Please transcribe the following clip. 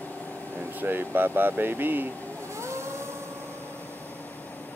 And say bye-bye, baby.